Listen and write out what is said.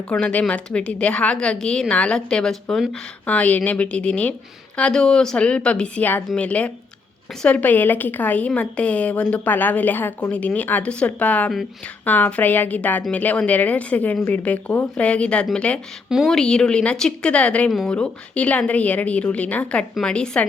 ಮಾಡ್ಕೊಳೋದೇ ಮರ್ತುಬಿಟ್ಟಿದ್ದೆ. ಹಾಗಾಗಿ 4 table spoon ಎಣ್ಣೆ ಬಿಟ್ಟಿದ್ದೀನಿ. ಅದು ಸ್ವಲ್ಪ ಬಿಸಿ ಆದಮೇಲೆ ಸ್ವಲ್ಪ ಏಲಕ್ಕಿ ಕಾಯಿ ಮತ್ತು ಒಂದು ಪಲಾವ್ ಎಲೆ ಹಾಕ್ಕೊಂಡಿದ್ದೀನಿ. ಅದು ಸ್ವಲ್ಪ ಫ್ರೈ ಆಗಿದ್ದಾದಮೇಲೆ ಒಂದು 2-2 ಸೆಕೆಂಡ್ ಬಿಡಬೇಕು. ಫ್ರೈ ಆಗಿದ್ದಾದಮೇಲೆ 3 ಈರುಳ್ಳಿನ, ಚಿಕ್ಕದಾದರೆ 3, ಇಲ್ಲಾಂದರೆ 2 ಈರುಳ್ಳಿನ ಕಟ್ ಮಾಡಿ ಸಣ್ಣ.